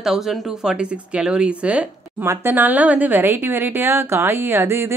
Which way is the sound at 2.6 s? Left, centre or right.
Right.